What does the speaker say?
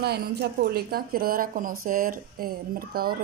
Una denuncia pública, quiero dar a conocer el mercado.